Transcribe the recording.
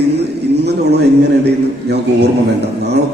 ഇന്നലെ എങ്ങനെ ഇടയെന്ന് ഞങ്ങൾക്ക് ഓർമ്മ വേണ്ട, നാളെ.